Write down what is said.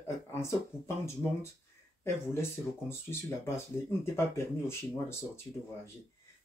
En se coupant du monde, elle voulait se reconstruire sur la base. Il n'était pas permis aux Chinois de sortir, de voyager.